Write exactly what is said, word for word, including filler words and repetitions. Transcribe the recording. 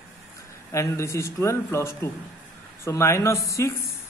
And this is twelve plus two, so minus six.